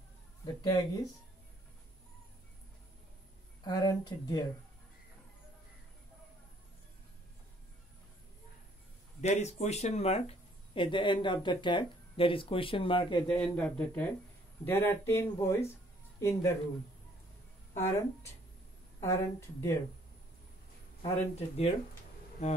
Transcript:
The tag is aren't there. There is question mark at the end of the tag. There is question mark at the end of the tag. There are 10 boys in the room. Aren't there? Aren't there?